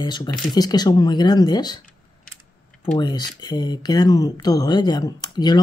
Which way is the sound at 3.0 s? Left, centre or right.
Centre.